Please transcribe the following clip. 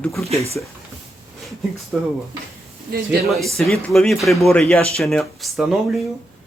Докрутився. Як з того. Світлові прибори я ще не встановлюю.